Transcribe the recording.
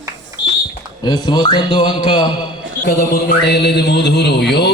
S, ಮತ್ತೊಂದು ಅಂಕದ ಮುನ್ನಡೆಯಲ್ಲಿದೆ ಮುಧೂರು.